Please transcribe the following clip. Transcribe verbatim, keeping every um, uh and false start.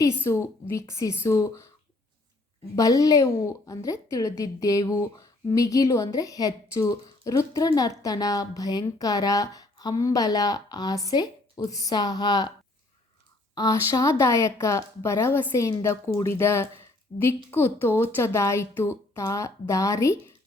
ವೀಕ್ಷಿಸು. ಬಲ್ಲೆವು ಅಂದರೆ ತಿಳಿದಿದ್ದೆವು. ಮಿಗಿಲು ಅಂದರೆ ಹೆಚ್ಚು. ರುದ್ರನರ್ತನ ಭಯಂಕರ. ಹಂಬಲ ಆಸೆ ಉತ್ಸಾಹ. ಆಶಾದಾಯಕ ಭರವಸೆಯಿಂದ ಕೂಡಿದ. ದಿಕ್ಕು ತೋಚದಾಯಿತು ತಾ ದಾರಿ.